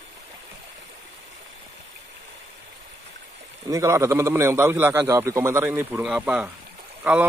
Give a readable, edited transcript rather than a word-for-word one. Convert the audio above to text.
Ini kalau ada teman-teman yang tahu silahkan jawab di komentar ini burung apa. Kalau